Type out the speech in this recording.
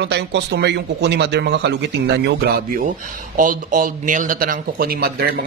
Tayong customer yung kuko ni Mother, mga kalugit. Tingnan nyo, grabe oh. Old, old nail na tanang kuko ni Mother, mga.